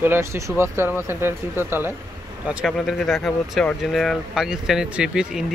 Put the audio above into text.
চলে আসছি সুভাষ আরমা সেন্টারের তৃতীয় তলায়। তো আজকে আপনাদেরকে দেখাবো হচ্ছে original Pakistani three piece.